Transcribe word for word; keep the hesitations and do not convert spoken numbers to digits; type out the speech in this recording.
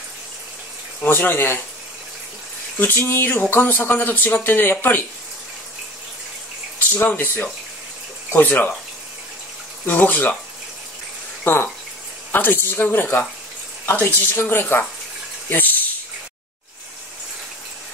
面白いね。うちにいる他の魚と違ってね、やっぱり違うんですよ。こいつらは。動きが。うん。あといちじかんぐらいか。あといちじかんぐらいか。よし。